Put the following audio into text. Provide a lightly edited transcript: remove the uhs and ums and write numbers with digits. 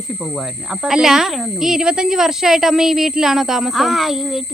പോകുമായിരുന്നു. അപ്പൊ അല്ല, ഈ 25 വർഷമായിട്ട് അമ്മ ഈ വീട്ടിലാണോ താമസം? ആ, ഈ വീട്ടിൽ.